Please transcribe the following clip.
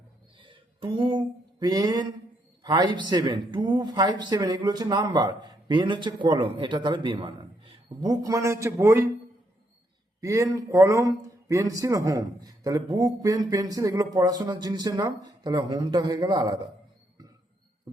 2 pen 5 7, 2 5 7, এগুলো হচ্ছে number, pen হচ্ছে কলম, এটা তাহলে বেমানান। বুক মানে হচ্ছে বই, পেন কলম, পেন্সিল হোম। তাহলে বুক, পেন, পেন্সিল এগুলো পড়াশোনার জিনিসের নাম, তাহলে হোমটা হয়ে গেল আলাদা।